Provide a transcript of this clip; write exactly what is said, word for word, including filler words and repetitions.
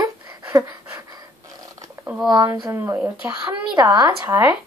뭐 아무튼 뭐 이렇게 합니다. 잘.